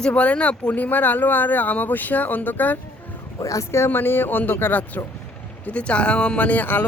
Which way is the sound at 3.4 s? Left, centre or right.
Left.